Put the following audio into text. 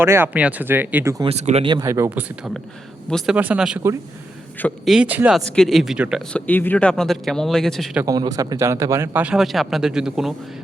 পরে আপনি আছে যে এই ডকুমেন্টসগুলো নিয়ে ভাইবা উপস্থিত হবেন। বুঝতে পারছেন আশা করি। সো এই ছিল আজকের এই ভিডিওটা। সো এই ভিডিওটা আপনাদের কেমন লেগেছে সেটা কমেন্ট বক্সে আপনি জানাতে পারেন। পাশাপাশি আপনাদের যদি কোনো